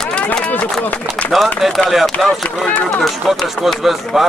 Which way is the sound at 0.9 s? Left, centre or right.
Left.